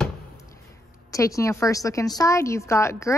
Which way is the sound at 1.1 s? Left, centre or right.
Centre.